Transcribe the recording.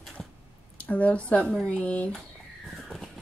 A little submarine.